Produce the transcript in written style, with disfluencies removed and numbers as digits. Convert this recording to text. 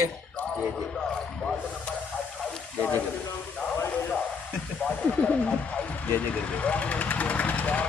जय जय जय जय गुरुदेव, जय जय गुरुदेव।